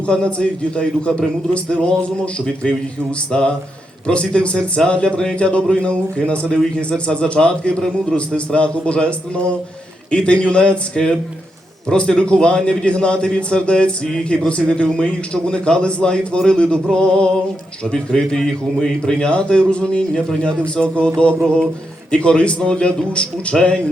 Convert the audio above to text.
Духа на цих дітей, духа премудрости, розуму, щоб відкрив їх уста, просвітив серця для прийняття доброї науки, насадив їхні серця зачатки премудрости, страху божественного, і тим юнецьке простирикування відігнати від сердець їх, і просвітити уми їх, щоб уникали зла і творили добро, щоб відкрити їх уми і прийняти розуміння, прийняти всякого доброго і корисного для душ учення.